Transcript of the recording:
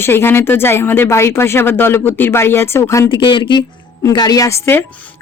সেইখানে তো যাই। আমাদের বাড়ির পাশে আবার দলপতির বাড়ি আছে, ওখান থেকেই আর কি গাড়ি আসছে।